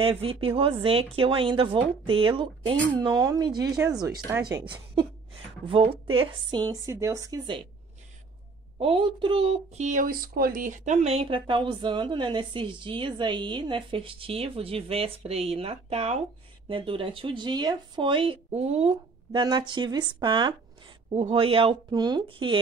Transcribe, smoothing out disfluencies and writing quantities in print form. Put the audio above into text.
VIP Rosé, que eu ainda vou tê-lo em nome de Jesus, tá, gente? Vou ter sim, se Deus quiser. Outro que eu escolhi também para estar usando, né, nesses dias aí, né, festivo, de véspera e Natal, né, durante o dia, foi o da Nativa Spa, o Royal Plum, que